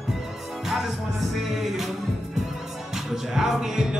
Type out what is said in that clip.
I just wanna see you, but you're out getting.